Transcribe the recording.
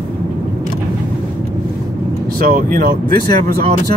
So, you know, this happens all the time.